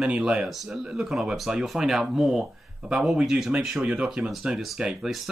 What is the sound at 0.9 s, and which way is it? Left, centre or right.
Speech, centre.